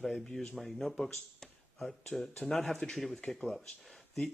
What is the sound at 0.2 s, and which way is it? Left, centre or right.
Speech, centre.